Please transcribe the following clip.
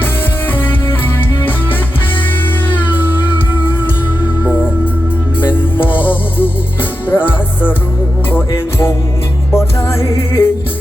บ่แม่นหมอดูตรัสรู้เองคงบ่ได้